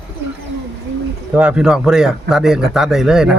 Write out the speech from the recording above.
แต่ว่าพี่น้องผู้ใดอยากตัดเองก็ตัดได้เลยนะ